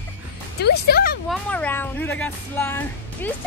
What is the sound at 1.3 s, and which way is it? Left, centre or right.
Music, centre.